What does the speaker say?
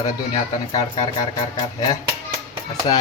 दोन्ही हातानं काढ काढ काढ काढ काढ. ह्या असं.